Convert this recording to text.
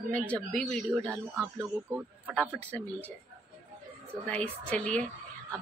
मैं जब भी वीडियो डालूँ आप लोगों को फटाफट से मिल जाए। सो गाइस चलिए।